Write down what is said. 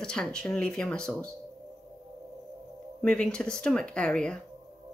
The tension leave your muscles. Moving to the stomach area.